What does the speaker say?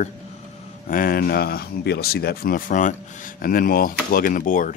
And we'll be able to see that from the front, and then we'll plug in the board.